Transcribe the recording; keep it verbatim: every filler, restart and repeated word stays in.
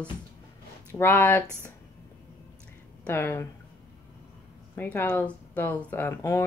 Rods, the, what do you call those, those um, orange.